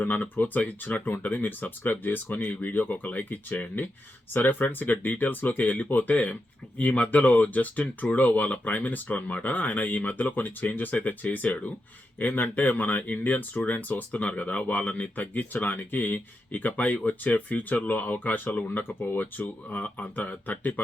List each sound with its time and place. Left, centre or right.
0.0 s speech: left